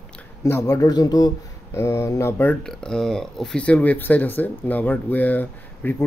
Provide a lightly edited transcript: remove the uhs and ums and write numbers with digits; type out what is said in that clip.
নাবাৰ্ডৰ যোনটো NABARD official website আছে, নাবাৰ্ড ৰিপৰ্ট।